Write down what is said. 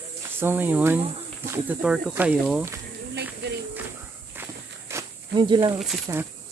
So ngayon, itutour ko kayo. Medyo lang ako sa.